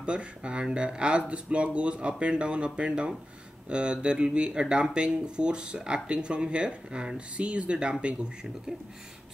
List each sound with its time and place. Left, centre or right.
0.0 s speech: right